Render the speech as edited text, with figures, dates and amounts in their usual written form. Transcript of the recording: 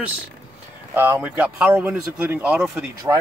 We've got power windows, including auto for the driver.